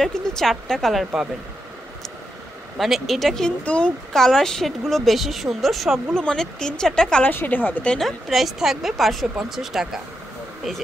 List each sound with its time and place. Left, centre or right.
0.0 s a woman's voice: centre
2.8 s a woman's voice: centre
3.6 s speech: centre
4.1 s a woman's voice: centre
6.2 s speech: centre
7.2 s speech: left
8.0 s a woman's voice: centre